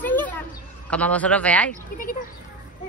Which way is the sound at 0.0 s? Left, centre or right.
Centre.